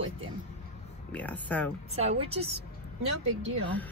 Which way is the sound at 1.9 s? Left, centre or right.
Centre.